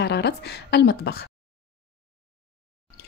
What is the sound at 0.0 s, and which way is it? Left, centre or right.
A woman's voice, left.